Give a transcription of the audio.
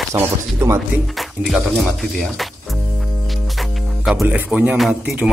Sama persis itu mati, indikatornya mati tuh ya. Kabel FO nya mati, cuma